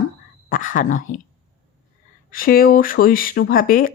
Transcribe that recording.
তাহা নহে। সেও সহিষ্ণুভাবে।